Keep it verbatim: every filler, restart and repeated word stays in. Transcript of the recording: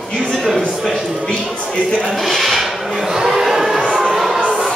Using those special beats is the